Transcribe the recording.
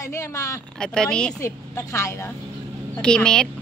ไอ้นี่มา ตัวนี้ 120ตะข่ายเหรอ กี่เมตร?